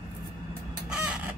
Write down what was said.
(no speech)